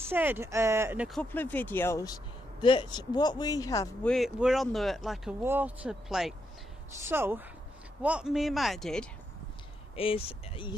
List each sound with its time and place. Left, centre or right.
0.1 s speech: centre
4.1 s speech: centre
9.9 s speech: centre